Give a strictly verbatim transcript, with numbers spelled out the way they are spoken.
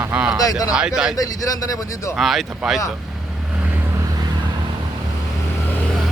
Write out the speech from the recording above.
ಹಾಂ. ಅರ್ಥ ಆಯ್ತಾ? ನಾನು ಆ ಆಯ್ತು ಆಯ್ತು. ಕಡೆಯಿಂದ ಇಲ್ಲಿ ಇದೀರ ಅಂತಾನೆ ಬಂದಿದ್ದು. ಹಾಂ, ಆಯ್ತಪ್ಪ, ಆಯ್ತು.